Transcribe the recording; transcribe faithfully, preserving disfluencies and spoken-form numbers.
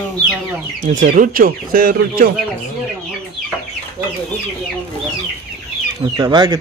El serrucho, serrucho. Hasta va que.